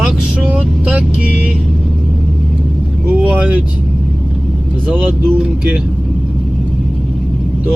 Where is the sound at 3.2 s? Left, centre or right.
Right.